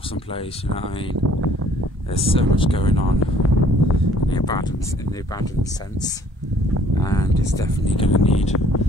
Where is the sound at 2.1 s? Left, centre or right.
Centre.